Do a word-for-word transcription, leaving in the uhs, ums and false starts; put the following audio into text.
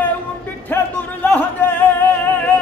ڈٹھے در لہندے۔